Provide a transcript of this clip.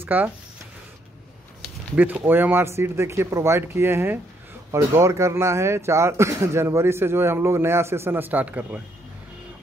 का with OMR sheet देखिए provide किए हैं। और गौर करना है, 4 जनवरी से जो है हम लोग नया सेशन स्टार्ट कर रहे हैं।